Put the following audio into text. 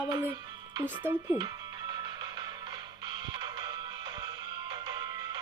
Плавали у ставку.